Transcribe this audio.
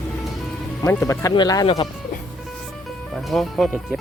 มันจะบัทันเวลาเนาะครับ มาเขาจะเก็บ